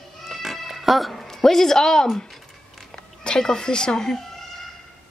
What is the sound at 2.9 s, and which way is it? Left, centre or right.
Speech, centre.